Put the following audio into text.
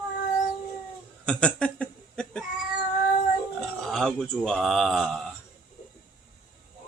아구 좋아.